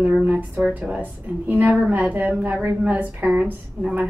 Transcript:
In the room next door to us, and he never met him, never even met his parents. You know, my